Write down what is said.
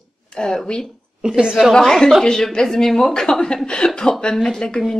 Oui. Il va falloir que je pèse mes mots quand même pour pas me mettre la commune.